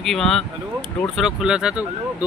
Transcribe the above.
कि वहाँ रोड थोड़ा खुला था तो